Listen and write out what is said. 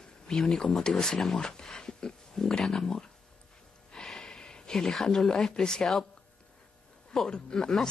Mi único motivo es el amor. Un gran amor. Y Alejandro lo ha despreciado por...